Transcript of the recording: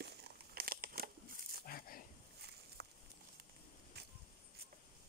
Bye bye.